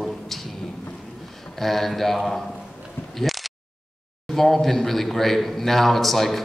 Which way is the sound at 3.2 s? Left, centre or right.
Centre.